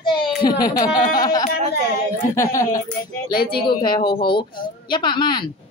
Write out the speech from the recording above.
你照顧佢好好，100萬。